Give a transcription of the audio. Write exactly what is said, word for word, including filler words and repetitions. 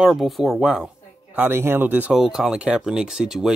Horrible for a while, how they handled this whole Colin Kaepernick situation.